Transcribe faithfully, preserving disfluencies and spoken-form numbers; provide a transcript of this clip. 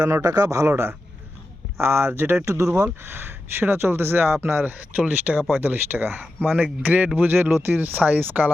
টাকা ভালোটা, আর যেটা একটু দুর্বল সেটা চলতেছে আপনার চল্লিশ টাকা পঁয়তাল্লিশ টাকা। মানে গ্রেড বুঝে লতির সাইজ, কালার।